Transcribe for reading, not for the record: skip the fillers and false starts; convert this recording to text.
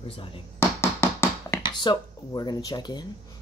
Residing. So, we're going to check in.